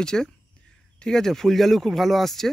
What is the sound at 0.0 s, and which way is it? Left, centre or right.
Speech, centre.